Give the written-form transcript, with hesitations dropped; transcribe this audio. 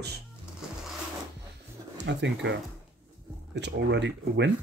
I think it's already a win.